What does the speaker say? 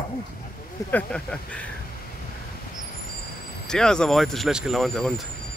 Der ist aber heute schlecht gelaunt, der Hund.